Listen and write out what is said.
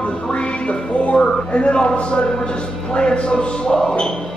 The 3, the 4, and then all of a sudden we're just playing so slow.